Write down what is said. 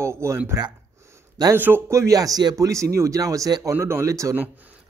Wɔmpira. Nanso kɔ wiaseɛ, polisi ni ogyina hɔ sɛ ɔno Don Little no.